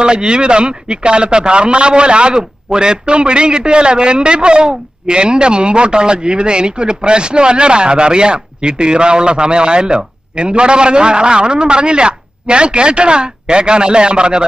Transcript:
ജീവിതം ഇക്കാലത്തെ ധർണ പോലാകും. ഒരെത്തും പിടിയും കിട്ടുകയല്ല, വേണ്ടി പോവും. എന്റെ മുമ്പോട്ടുള്ള ജീവിതം എനിക്കൊരു പ്രശ്നമല്ലടാ. അതറിയാം, ചീട്ട് കീറാനുള്ള സമയമായല്ലോ. എന്തുവാടാ പറഞ്ഞത്? അവനൊന്നും പറഞ്ഞില്ല. ഞാൻ കേട്ടടാ. കേൾക്കാനല്ല ഞാൻ പറഞ്ഞത്.